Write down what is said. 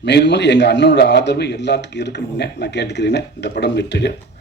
மேலும் மேலும் எங்கள் அண்ணனோட ஆதரவு எல்லாத்துக்கும் இருக்கணும்னு நான் கேட்டுக்கிறேன். இந்த படம் வெற்றி.